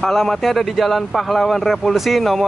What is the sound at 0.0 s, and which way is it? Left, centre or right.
Speech, centre.